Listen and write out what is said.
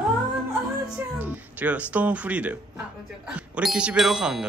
あーじゃん。違う、ストーンフリーだよ。あ、間違えた。俺岸辺露伴が。